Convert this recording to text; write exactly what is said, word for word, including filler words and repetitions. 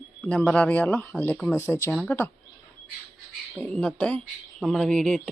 Number അറിയാമല്ലോ, അതിലേക്ക് message ചെയ്യണം കേട്ടോ. ഇന്നത്തെ നമ്മുടെ വീഡിയോ.